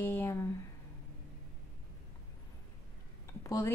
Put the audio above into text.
Podría